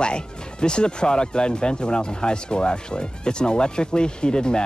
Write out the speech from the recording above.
This is a product that I invented when I was in high school, actually. It's an electrically heated mat.